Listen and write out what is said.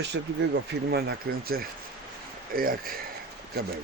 Jeszcze drugiego filma nakręcę, jak kabel.